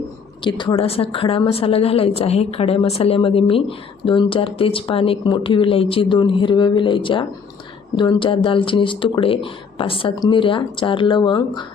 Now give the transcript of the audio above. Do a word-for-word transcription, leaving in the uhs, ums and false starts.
की थोडासा खडा मसाला घालायचा आहे. खड्या मसाल्यामध्ये मी दोन चार तेजपान, एक मोठी विलायची, दोन हिरव्या विलायच्या, दोन चार दालचिनीचे तुकडे, पाच सात मिऱ्या, चार लवंग.